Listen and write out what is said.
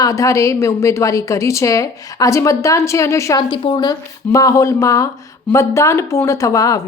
આધારે મેં ઉમેદવારી કરી છે. આજે મતદાન છે અને શાંતિપૂર્ણ માહોલમાં મતદાન પૂર્ણ થવા આવ્યું.